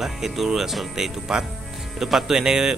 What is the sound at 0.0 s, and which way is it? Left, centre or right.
Speech, centre.